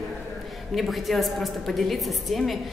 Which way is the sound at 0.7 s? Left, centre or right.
Centre.